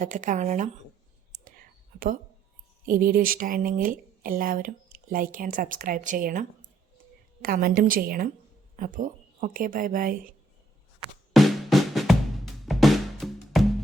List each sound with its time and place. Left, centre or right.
0.0 s speech: right
2.8 s speech: right
7.4 s speech: right
11.3 s music: centre
12.6 s drum: centre